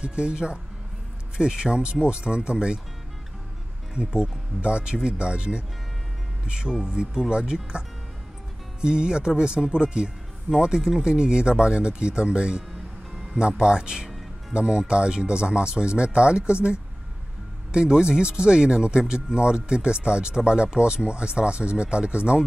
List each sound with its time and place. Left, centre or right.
0.0 s speech: right
3.9 s speech: right
8.8 s speech: right